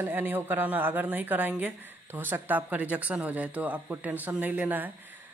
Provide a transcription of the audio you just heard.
Any हो कराना, अगर नहीं कराएंगे तो हो सकता है आपका रिजेक्शन हो जाए, तो आपको टेंशन नहीं लेना है।